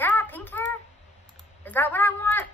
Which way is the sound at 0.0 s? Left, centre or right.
Centre.